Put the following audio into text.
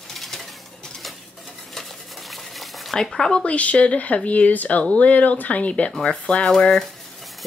I probably should have used a little tiny bit more flour.